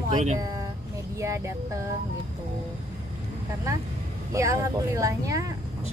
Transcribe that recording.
Mau ada media dateng gitu. Karena ya alhamdulillahnya.